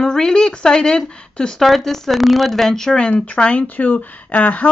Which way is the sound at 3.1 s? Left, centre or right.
Left.